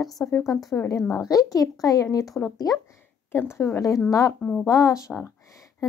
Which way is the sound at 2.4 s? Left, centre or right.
Left.